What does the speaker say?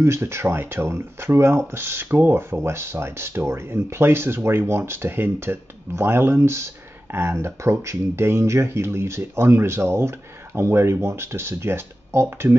Use the tritone throughout the score for West Side Story. In places where he wants to hint at violence and approaching danger, he leaves it unresolved, and where he wants to suggest optimism,